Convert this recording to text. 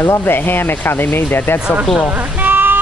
I love that hammock, how they made that. That's so cool.